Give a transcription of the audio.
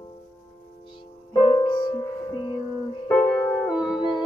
She makes you feel human.